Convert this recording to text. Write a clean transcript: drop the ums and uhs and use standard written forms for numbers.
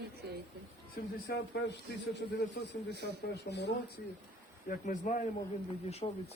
В 1971 році, як ми знаємо, він відійшов від